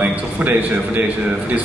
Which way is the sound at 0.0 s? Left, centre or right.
Right.